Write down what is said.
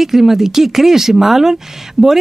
Κλιματική κρίση μάλλον, μπορεί